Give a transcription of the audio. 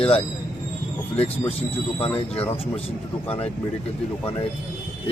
आहे. फ्लेक्स मशीनची दुकान आहेत, झेरॉक्स मशीनची दुकान आहेत, मेडिकलची दुकान आहेत.